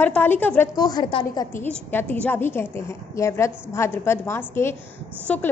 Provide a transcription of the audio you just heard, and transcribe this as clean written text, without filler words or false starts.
हरतालिका व्रत को हरतालिका तीज या तीजा भी कहते हैं। यह व्रत भाद्रपद मास के शुक्ल